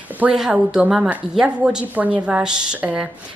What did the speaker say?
Pojechał do Mama i ja w Łodzi, ponieważ